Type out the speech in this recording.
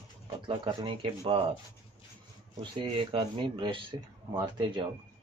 पतला करने के बाद उसे एक आदमी ब्रश से मारते जाओ।